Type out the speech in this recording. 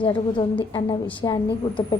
జరుగుతుంది అన్న విషయాన్ని గుర్తుపెట్టు.